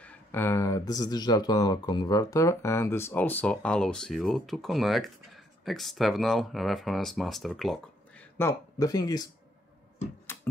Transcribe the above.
This is digital to analog converter, and this also allows you to connect external reference master clock. Now, the thing is,